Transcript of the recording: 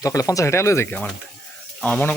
দরকার 50 টাকা লয়ে যাই আমার মনে।